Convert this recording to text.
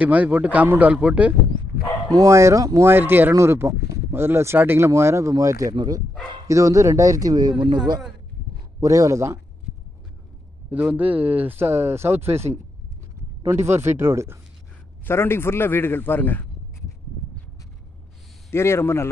இது மாதிரி போட்டு காம்பவுண்ட் வால் போட்டு 3000, 3200 இப்போ. முதல்ல ஸ்டார்டிங்கில் 3000, இப்போ 3200. இது வந்து 2300 ரூவா, ஒரே விலை தான். இது வந்து south facing, 24 feet road, surrounding ஃபுல்லாக வீடுகள் பாருங்கள். ஏரியா ரொம்ப நல்லா.